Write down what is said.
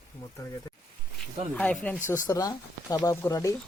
మొత్తానికి అయితే. Hi friends, చూస్తారా కబాబ్కు రెడీ.